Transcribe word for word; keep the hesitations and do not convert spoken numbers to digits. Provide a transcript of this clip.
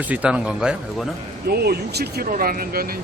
수 있다는 건가요? 이거는? 요 육십 킬로그램라는 거는.